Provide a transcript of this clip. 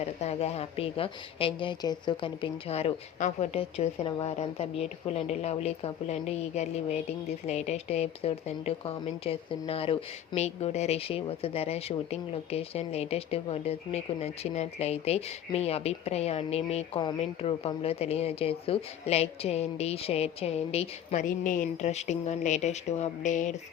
సరదాగా హ్యాపీగా ఎంజాయ్ చేస్తూ కనిపించారు. ఆ ఫొటోస్ చూసిన వారంతా beautiful and lovely couple and eagerly waiting this latest episodes అంటూ కామెంట్ చేస్తున్నారు. మీకు కూడా Rishi Vasudhara shooting location latest photos మీకు నచ్చినట్లయితే మీ అభిప్రాయాన్ని మీ కామెంట్ రూపంలో తెలియజేస్తూ లైక్ చేయండి, షేర్ చేయండి. మరిన్ని interesting and latest updates.